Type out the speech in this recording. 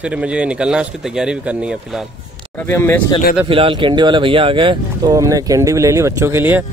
फिर मुझे निकलना है, उसकी तैयारी भी करनी है फिलहाल। और अभी हम मैच चल रहे थे, फिलहाल कैंडी वाले भैया आ गए तो हमने कैंडी भी ले ली बच्चों के लिए।